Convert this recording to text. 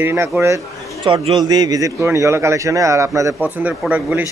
দেরি না করে চট জলদি ভিজিট করুন ইয়েলো কালেকশনে, আর আপনাদের পছন্দের প্রোডাক্টগুলি।